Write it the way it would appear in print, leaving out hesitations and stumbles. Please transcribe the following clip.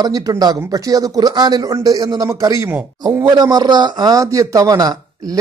അറിഞ്ഞിട്ടുണ്ടാകും. പക്ഷേ അത് ഖുർആനിൽ ഉണ്ട് എന്ന് നമുക്കറിയുമോ? അവ്വല മറ, ആദ്യ തവണ.